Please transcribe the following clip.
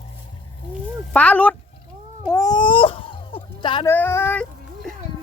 ปลาหลุด โอ้ จานเอ้ย